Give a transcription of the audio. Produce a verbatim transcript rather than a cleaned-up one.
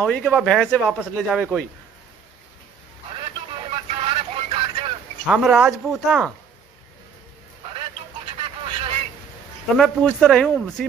हुई कि वह भैंस से वापस ले जावे कोई। अरे तू मुंह मत लगा, फोन काट चल। हम राजपूत हाँ। अरे तू कुछ भी पूछ रही। तो मैं पूछ तो रही हूँ।